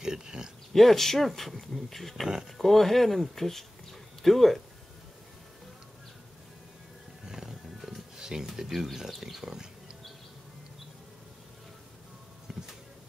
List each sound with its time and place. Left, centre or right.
0.0 s speech: centre
0.7 s speech: centre
7.2 s music: centre
12.5 s a sound: centre